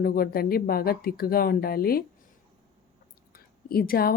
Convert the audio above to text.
ఉండకూడదండి, బాగా తిక్కుగా ఉండాలి. ఈ జావ.